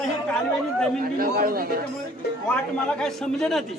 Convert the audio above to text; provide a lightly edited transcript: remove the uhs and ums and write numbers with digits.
हे कालव्याने जमीन बिमीन तोडली, त्याच्यामुळे वाट मला काय समजे ना ती.